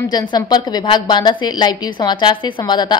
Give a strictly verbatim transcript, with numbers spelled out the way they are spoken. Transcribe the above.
जनसंपर्क विभाग बांदा से लाइव टीवी समाचार से संवाददाता।